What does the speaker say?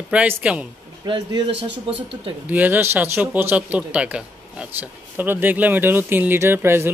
Price কেমন? Price 2775 টাকা। 2775 টাকা। আচ্ছা, তারপর দেখলাম এটা হলো 3 লিটার, প্রাইস হলো।